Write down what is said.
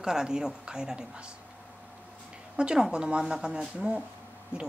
カラーで色が変えられます。もちろんこの真ん中のやつも色。